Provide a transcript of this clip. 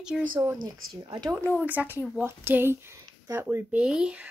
Years old next year. I don't know exactly what day that will be.